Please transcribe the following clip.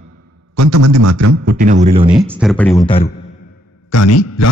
కొంతమంది మాత్రం పుట్టిన ఊరిలోనే స్థిరపడి ఉంటారు. కానీ.